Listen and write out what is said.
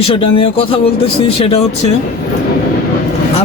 বিষয়টা নিয়ে কথা বলতেছি সেটা হচ্ছে,